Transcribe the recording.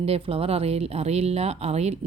Flower അറിയില്ല.